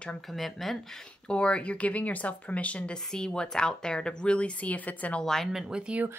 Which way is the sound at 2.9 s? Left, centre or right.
Centre.